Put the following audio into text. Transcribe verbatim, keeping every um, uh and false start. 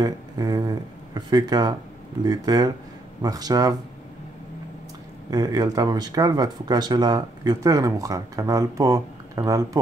שהפיקה ליטר, ועכשיו היא עלתה במשקל והתפוקה שלה יותר נמוכה, כנ"ל פה, כנ"ל פה.